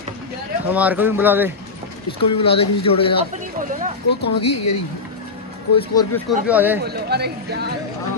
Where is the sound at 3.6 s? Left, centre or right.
Right.